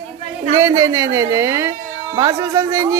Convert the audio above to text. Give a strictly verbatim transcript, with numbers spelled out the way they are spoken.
네네네네네. 마술 선생님.